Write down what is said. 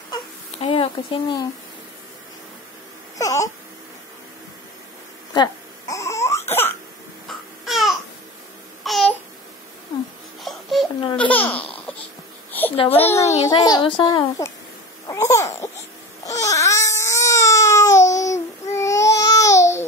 Ayo ke sini. Kak. Penuh. Nggak boleh nangis, saya usaha.